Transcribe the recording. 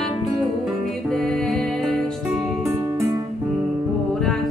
Tu me deste um coração.